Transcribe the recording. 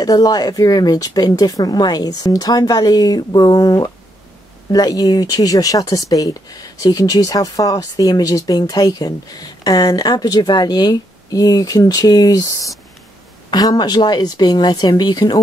The light of your image, but in different ways. And time value will let you choose your shutter speed, so you can choose how fast the image is being taken. And aperture value, you can choose how much light is being let in, but you can